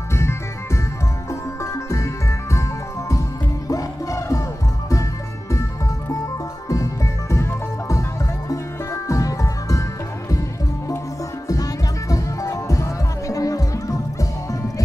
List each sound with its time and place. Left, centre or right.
0.1 s music: left
1.6 s music: left
3.1 s music: left
6.7 s music: left
11.4 s music: left